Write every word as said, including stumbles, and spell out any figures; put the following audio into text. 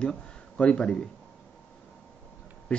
କରିପାରିବେ।